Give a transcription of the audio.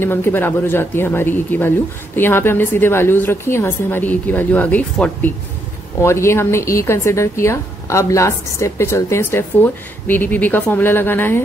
Minimum के बराबर हो जाती है हमारी ई की वैल्यू। तो यहाँ पे हमने सीधे वैल्यूज रखी, यहाँ से हमारी ई की वैल्यू आ गई 40 और ये हमने ई कंसिडर किया। अब लास्ट स्टेप पे चलते हैं, स्टेप 4, VDPB का फॉर्मूला लगाना है।